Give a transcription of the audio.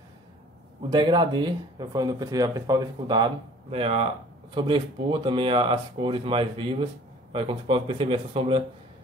O degradê foi onde eu percebi a principal dificuldade, né, a sobrepor também as cores mais vivas. Mas como você pode perceber, essa sombra.